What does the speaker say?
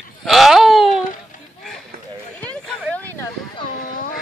Oh! You didn't come early enough.